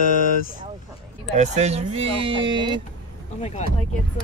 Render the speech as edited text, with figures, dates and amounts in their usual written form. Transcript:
SHV. Oh my god. Like it's.